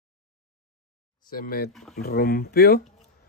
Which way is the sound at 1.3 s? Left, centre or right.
Left.